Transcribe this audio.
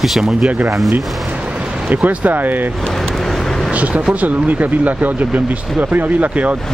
Qui siamo in via Grandi e questa è forse l'unica villa che oggi abbiamo visto, la prima villa che oggi